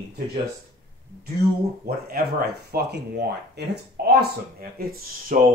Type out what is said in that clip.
To just do whatever I fucking want. And it's awesome, man. It's so